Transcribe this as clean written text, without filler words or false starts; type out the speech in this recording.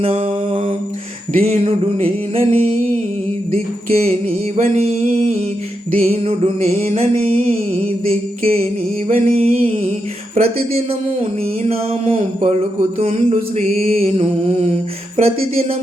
దీనుడు నేనని దిక్కే నీవని, దీనుడు నేనని దిక్కే నీవని, ప్రతిదినము నీ నామం పలుకుతుండు శ్రీను, ప్రతిదినము.